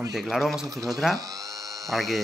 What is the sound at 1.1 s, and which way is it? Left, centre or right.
Dental drill, right.